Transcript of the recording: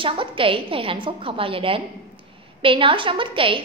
Sống ích kỷ thì hạnh phúc không bao giờ đến. Bị nói sống ích kỷ.